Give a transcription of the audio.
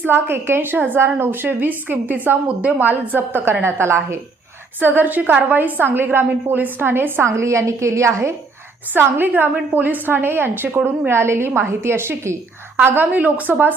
1,81,920 किमतीचा मुद्देमाल जप्त करण्यात आला आहे. सदरची कारवाई सांगली ग्रामीण पोलीस ठाणे, सांगली यांनी केली आहे. सांगली ग्रामीण पोलीस ठाणे यांच्याकडून मिळालेली माहिती अशी की, आगामी लोकसभा